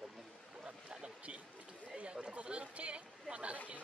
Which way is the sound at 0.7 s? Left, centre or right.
Right.